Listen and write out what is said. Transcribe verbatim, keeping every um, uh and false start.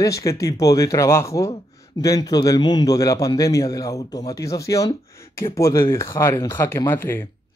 Qué tipo de trabajo dentro del mundo de la pandemia de la automatización que puede dejar en jaque mate.